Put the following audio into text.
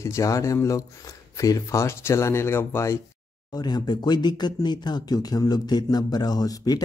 जा रहे हैं हम लोग, फिर फास्ट चलाने लगा बाइक। और यहाँ पे कोई दिक्कत नहीं था क्योंकि हम लोग थे इतना बड़ा हॉस्पिटल।